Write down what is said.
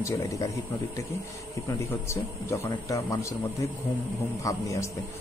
অ্যাংজিওলাইটিক। আর হিপনোটিকটা কি? হিপনোটিক হচ্ছে যখন একটা মানুষের মধ্যে ঘুম ঘুম ভাব নিয়ে আসবে।